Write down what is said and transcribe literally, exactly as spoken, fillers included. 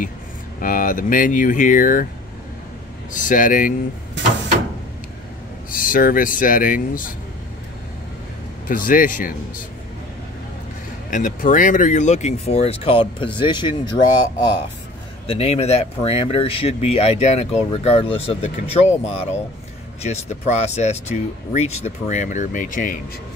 Uh, the menu here, setting, service settings, positions. And the parameter you're looking for is called position draw off. The name of that parameter should be identical regardless of the control model, just the process to reach the parameter may change.